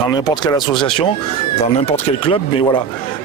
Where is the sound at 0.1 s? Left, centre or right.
Centre.